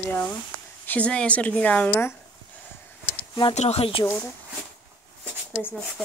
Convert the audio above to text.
Siedzenie jest oryginalne. Ma trochę dziur. To jest na przykład.